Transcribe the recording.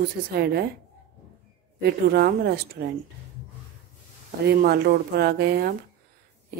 दूसरी साइड है पेटूराम रेस्टोरेंट। और ये माल रोड पर आ गए हैं अब।